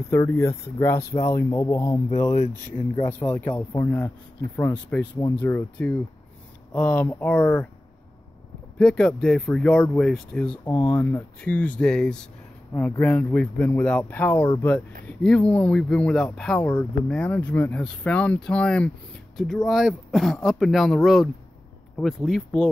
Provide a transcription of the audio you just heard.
30th Grass Valley Mobilehome Village in Grass Valley, California, in front of Space 102. Our pickup day for yard waste is on Tuesdays. Granted, we've been without power, but even when we've been without power, the management has found time to drive up and down the road with leaf blowers.